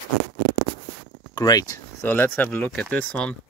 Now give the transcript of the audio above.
Great. So let's have a look at this one.